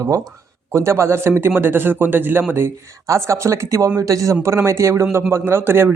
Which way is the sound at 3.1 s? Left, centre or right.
Right.